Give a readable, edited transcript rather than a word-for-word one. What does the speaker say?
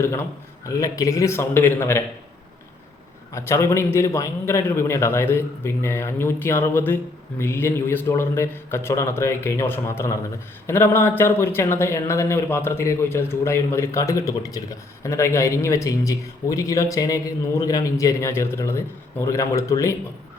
ചെയ്തെടുക്കണം. നല്ല കിലികിലി സൗണ്ട് വരുന്നവരെ. അച്ചാർ വിപണി ഇന്ത്യയിൽ ഭയങ്കരമായിട്ടൊരു വിപണിയാണ്. അതായത് പിന്നെ 560 മില്യൺ US ഡോളറിന്റെ കച്ചവടമാണ് അത്ര കഴിഞ്ഞ വർഷം മാത്രം നടന്നത്. എന്നിട്ട് നമ്മൾ ആ അച്ചാർ പൊരിച്ച എണ്ണ തന്നെ ഒരു പാത്രത്തിലേക്ക് ഒഴിച്ച് അത് ചൂടായി വരുമ്പോൾ അതിൽ കടുകിട്ട് പൊട്ടിച്ചെടുക്കുക. എന്നിട്ട് അതിൽ അരിഞ്ഞ് വെച്ച ഇഞ്ചി, 1 കിലോ ചേനയ്ക്ക് 100 ഗ്രാം ഇഞ്ചി അരിഞ്ഞാൽ ചേർത്തിട്ടുള്ളത്, 100 ഗ്രാം വെളുത്തുള്ളി.